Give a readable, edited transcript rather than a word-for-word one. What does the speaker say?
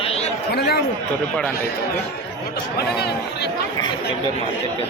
తొర్రిపాడు అంటే అవుతుంది. పెబ్బేరు మార్కెట్కి.